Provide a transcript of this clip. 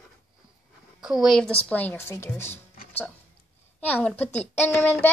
Cool way of displaying your figures. So, yeah, I'm going to put the Enderman back.